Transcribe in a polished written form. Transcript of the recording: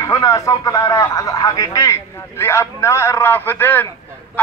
هنا صوت الحقيقي لأبناء الرافدين.